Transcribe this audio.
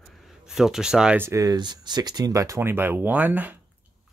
Filter size is 16 by 20 by 1.